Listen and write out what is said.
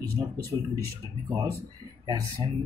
Is not possible to be distorted because here same.